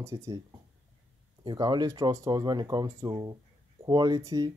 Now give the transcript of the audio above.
Quantity. You can always trust us when it comes to quality.